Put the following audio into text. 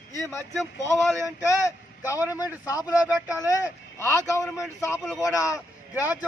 ఈ మద్యం పోవాలి అంటే గవర్నమెంట్ షాపులో పెట్టాలి. ఆ గవర్నమెంట్ షాపులు కూడా.